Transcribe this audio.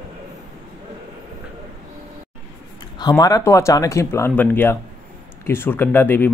हमारा तो अचानक ही प्लान बन गया कि सुरकंडा देवी